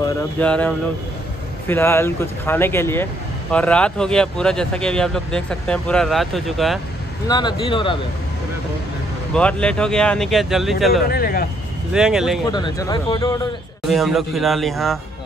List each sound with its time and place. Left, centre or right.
0.0 s speech: centre
7.2 s speech: centre
9.3 s speech: centre
11.1 s speech: left
11.9 s speech: centre
12.4 s speech: centre
13.8 s speech: centre